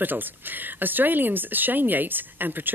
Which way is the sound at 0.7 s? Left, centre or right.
Right.